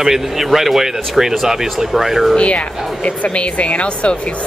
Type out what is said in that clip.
I mean, right away that screen is obviously brighter. Yeah, it's amazing. And also if you